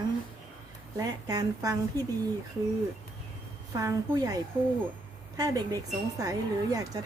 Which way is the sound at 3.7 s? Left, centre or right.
Centre.